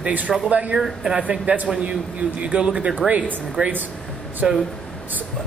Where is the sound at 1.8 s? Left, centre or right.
Right.